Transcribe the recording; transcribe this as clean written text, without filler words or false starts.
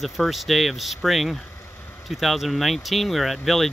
The first day of spring 2019. We are at Village.